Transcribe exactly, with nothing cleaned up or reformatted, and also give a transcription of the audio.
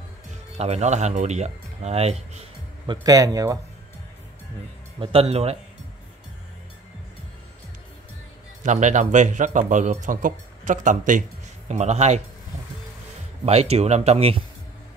Tại vì nó là hàng nội địa. Này, mới keng nha các bác, mới tinh luôn đấy. năm lẻ năm V rất là bờ phân khúc rất tầm tiền nhưng mà nó hay. bảy triệu năm trăm nghìn.